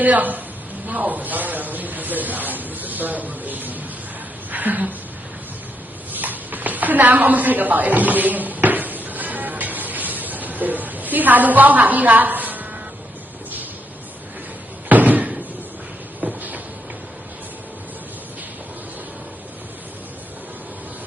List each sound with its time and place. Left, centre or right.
0.0 s a man's voice: right
6.1 s a sound: right
14.8 s slam: right
16.2 s vehicle: right